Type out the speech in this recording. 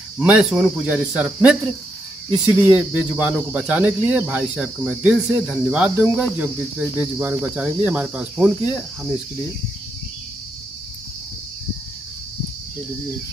मैं सोनू पुजारी सर्प मित्र, इसलिए बेजुबानों को बचाने के लिए भाई साहब को मैं दिल से धन्यवाद दूंगा, जो बेजुबानों को बचाने के लिए हमारे पास फ़ोन किए। हम इसके लिए।